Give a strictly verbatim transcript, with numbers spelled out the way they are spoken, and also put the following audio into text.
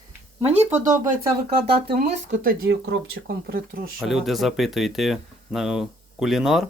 Мені подобається викладати в миску, тоді укропчиком притрушувати. А люди запитують, ти на кулінар?